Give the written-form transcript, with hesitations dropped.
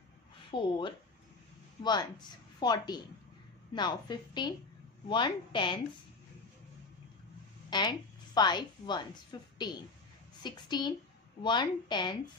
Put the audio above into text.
4 ones, 14. Now 15, 1 tens and 5 ones, 15. 16, 1 tens.